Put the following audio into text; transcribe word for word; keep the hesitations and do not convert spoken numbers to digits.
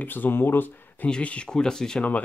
Gibt es da so einen Modus. Finde ich richtig cool, dass sie sich ja nochmal